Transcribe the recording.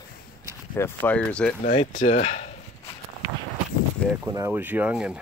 Have fires at night back when I was young and